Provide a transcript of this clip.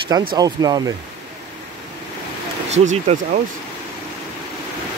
Bestandsaufnahme. So sieht das aus.